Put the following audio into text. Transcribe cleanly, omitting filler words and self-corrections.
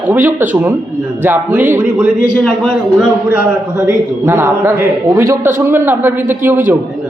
অভিযোগটা শুনুন যে আপনি উনি বলে দিয়েছেন একবার, ওনার উপরে আর কথা নেই তো। না না, আপনার অভিযোগটা শুনবেন না, আপনার বিরুদ্ধে কি অভিযোগ? না।